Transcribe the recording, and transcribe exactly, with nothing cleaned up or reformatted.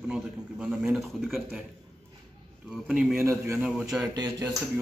होता है, क्योंकि बंदा मेहनत खुद करता है, तो अपनी मेहनत जो है ना वो चाहे टेस्ट जैसा भी।